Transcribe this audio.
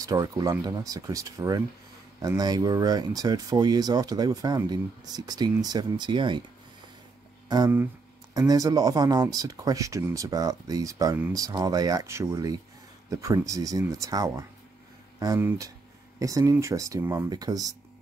Historical Londoner, Sir Christopher Wren, and they were interred 4 years after they were found in 1678. And there's a lot of unanswered questions about these bones. Are they actually the princes in the tower? And it's an interesting one because